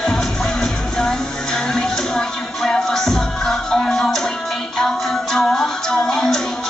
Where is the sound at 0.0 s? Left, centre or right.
Centre.